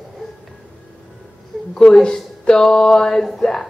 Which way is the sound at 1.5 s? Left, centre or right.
Centre.